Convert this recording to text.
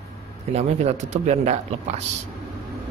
Dinamonya kita tutup biar tidak lepas.